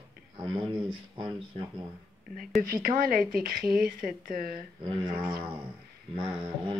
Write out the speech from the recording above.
À Monistrol-sur-Loire. Depuis quand elle a été créée cette section? On